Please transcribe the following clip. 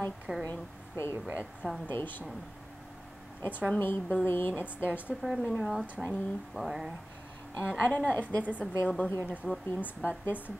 My current favorite foundation. It's from Maybelline. It's their Super Mineral 24. And I don't know if this is available here in the Philippines, but this